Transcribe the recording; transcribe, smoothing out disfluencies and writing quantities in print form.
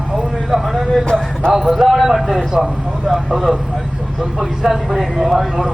ಅವನು ಇಲ್ಲ, ಹಣವೇ ಇಲ್ಲ. ನಾವು ಬದಲಾವಣೆ ಮಾಡ್ತೇವೆ ಸ್ವಾಮಿ. ಹೌದಾ? ಹೌದೌದು. ಸ್ವಲ್ಪ ವಿಶ್ರಾಂತಿ ಪಡೆಯಿರಿ, ಮತ್ತೆ ನೋಡುವ.